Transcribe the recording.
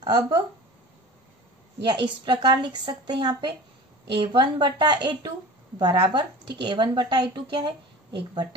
अब या इस प्रकार लिख सकते हैं यहाँ पे a1 बटा a2 बराबर, ठीक है, a1 बटा a2 क्या है, 1 बटा।